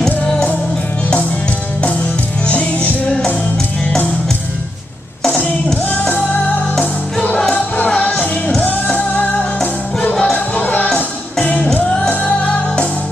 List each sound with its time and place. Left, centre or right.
2.4 s music: left
5.9 s music: left
7.3 s music: centre
8.5 s music: left
10.1 s music: centre
10.5 s music: left